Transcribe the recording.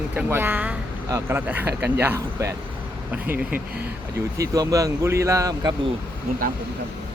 จังหวัด กรกฎากันยา68วันนี้ อยู่ที่ตัวเมืองบุรีรัมย์ครับดูหมุนตามผมครับ